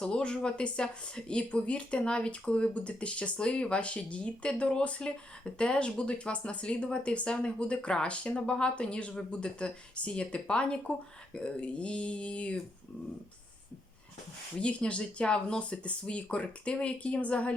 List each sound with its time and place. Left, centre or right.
0.0 s speech: left
14.6 s speech: left